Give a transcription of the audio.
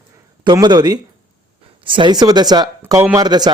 తొమ్మిదవది శైశవ దశ, కౌమార దశ.